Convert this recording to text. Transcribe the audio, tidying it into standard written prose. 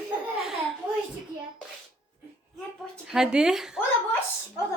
Boş çıkıyor. Hep boş çıkıyor. Hadi. O da boş. O da.